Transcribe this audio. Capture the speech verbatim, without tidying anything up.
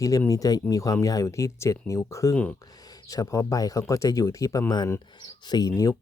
ที่เล่มนี้จะมีความยาวอยู่ที่ เจ็ด นิ้วครึ่ง เฉพาะใบเขาก็จะอยู่ที่ประมาณ สี่ นิ้ว